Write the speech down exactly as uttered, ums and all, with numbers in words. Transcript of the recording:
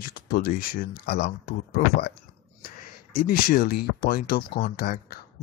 Its position along tooth profile. Initially, point of contact.